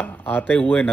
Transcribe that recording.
आते हुए।